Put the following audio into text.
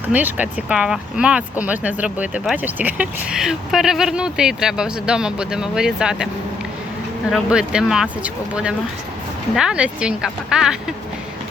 Книжка цікава. Маску можна зробити, бачиш, тільки перевернути і треба, вже вдома будемо вирізати. Робити масочку будемо. Да, Настюнька, пока.